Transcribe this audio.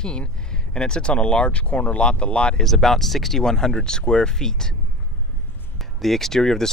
And it sits on a large corner lot. The lot is about 6,100 square feet. The exterior of this